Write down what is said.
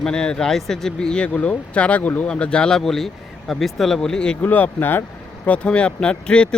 মানে রাইসের যে ইয়েগুলো, চারাগুলো আমরা জ্বালা বলি বা বীজতলা বলি, এগুলো আপনার প্রথমে আপনার ট্রেতে।